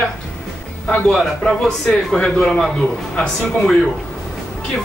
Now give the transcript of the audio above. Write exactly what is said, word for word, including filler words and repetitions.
Agora, para você, corredor amador, assim como eu, que